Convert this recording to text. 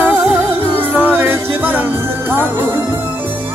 Flores llevarán cabo.